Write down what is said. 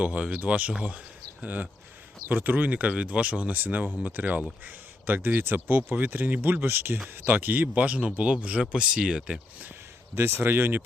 Від вашого протруйника, від вашого насінневого матеріалу. Так, дивіться, по повітряній бульбашці, так, її бажано було б вже посіяти. Десь в районі.